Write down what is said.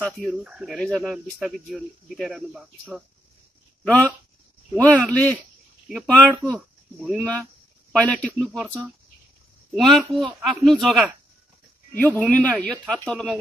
साथीहरू धेरैजना विस्थापित जीवन बिताइरहनु भएको छ र उहाँहरूले यो पहाडको भूमिमा पाइला टेक्नुपर्छ। उहाँहरूको आफ्नो जग्गा यो भूमिमा, यो थात तल्लोमा।